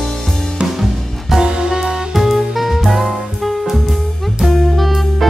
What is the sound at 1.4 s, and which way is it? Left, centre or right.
Music, centre.